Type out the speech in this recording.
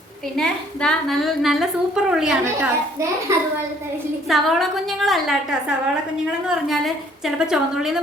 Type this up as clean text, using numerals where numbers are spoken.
പിന്നെ ഇതാ നല്ല നല്ല സൂപ്പർ ഉള്ളിയാണ് കേട്ടോ. സവാള കുഞ്ഞുങ്ങളല്ല കേട്ടോ. സവാള കുഞ്ഞുങ്ങളെന്ന് പറഞ്ഞാൽ ചിലപ്പോൾ ചുവന്നുള്ളി എന്ന്.